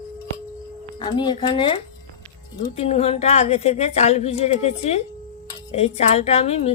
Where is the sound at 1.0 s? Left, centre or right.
Centre.